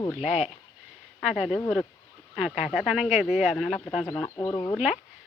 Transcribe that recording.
ஊரில், அதாவது ஒரு கதை தானேங்க இது, அதனால் அப்படி தான் சொல்லணும். ஒரு ஊரில்.